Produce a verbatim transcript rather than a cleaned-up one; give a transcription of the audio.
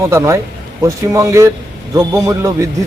নয়, পশ্চিমবঙ্গের দ্রব্যমূল্য বৃদ্ধি।